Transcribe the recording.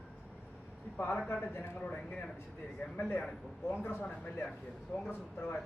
ഈ പാലക്കാട്ടെ ജനങ്ങളോട് എങ്ങനെയാണ് വിശദീകരിക്കുക? MLA ആണ് ഇപ്പോൾ, കോൺഗ്രസ് ആണ് MLA ആക്കിയത്. കോൺഗ്രസ് ഉത്തരവാദിത്തം.